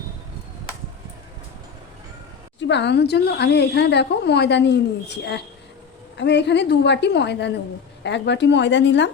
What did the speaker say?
বানানোর জন্য আমি এখানে দেখো ময়দা নিয়ে নিয়েছি। আমি এখানে 2 বাটি ময়দা নেব। 1 বাটি ময়দা নিলাম।